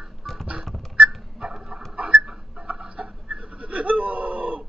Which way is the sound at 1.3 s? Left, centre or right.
Centre.